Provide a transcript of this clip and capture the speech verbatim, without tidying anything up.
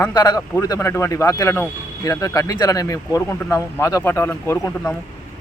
అహంకార పూరితమైనటువంటి వ్యాఖ్యలను మీరంతా ఖండించాలని మేము కోరుకుంటున్నాము. మాతో పాటు వాళ్ళని కోరుకుంటున్నాము.